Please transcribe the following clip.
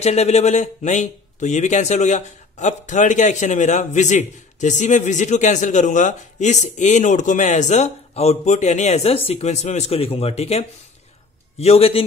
Child available है? नहीं, तो ये भी कैंसिल हो गया। अब थर्ड क्या एक्शन है मेरा, विजिट। जैसे ही मैं विजिट को कैंसिल करूंगा, इस ए नोड को मैं as a output यानी as a sequence में इसको लिखूंगा, ठीक है। ये हो गया तीन।